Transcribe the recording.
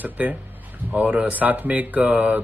सकते हैं। और साथ में एक